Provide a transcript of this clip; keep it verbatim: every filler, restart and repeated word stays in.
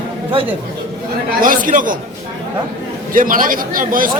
জয়দেব। বয়স কিরকম? যে মারা গেছে তার বয়স?